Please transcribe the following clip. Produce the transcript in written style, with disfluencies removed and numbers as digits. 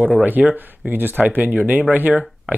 Right here. You can just type in your name right here. I